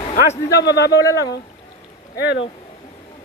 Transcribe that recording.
As dito, mababaw na lang oh. Ayan oh.